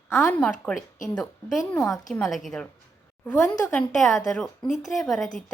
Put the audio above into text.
On ಮಾಡ್ಕೊಳ್ಳಿ ಎಂದು ಬೆನ್ನು ಹಾಕಿ ಮಲಗಿದಳು. 1 ಗಂಟೆ ಆದರೂ ನಿದ್ರೆ ಬರದಿದ್ದ.